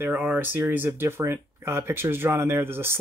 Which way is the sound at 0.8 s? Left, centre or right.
Right.